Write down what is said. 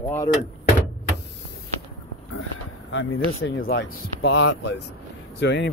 Water. I mean, this thing is like spotless. So